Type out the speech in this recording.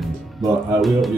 But we hope you